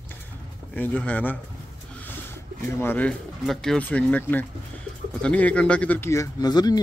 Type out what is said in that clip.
ये जो है ना, ये हमारे लक्के और स्विंग नेक ने पता नहीं एक अंडा किधर किया है, नजर ही नहीं।